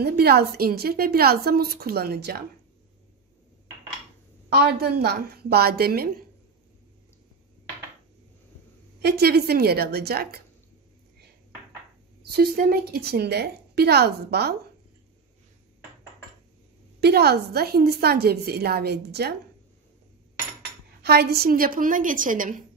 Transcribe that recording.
Biraz incir ve biraz da muz kullanacağım. Ardından bademim ve cevizim yer alacak. Süslemek için de biraz bal, biraz da Hindistan cevizi ilave edeceğim. Haydi şimdi yapımına geçelim.